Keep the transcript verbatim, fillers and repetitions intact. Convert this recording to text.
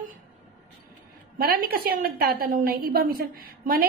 Marami kasi ang nagtatanong na yung iba minsan, Manay,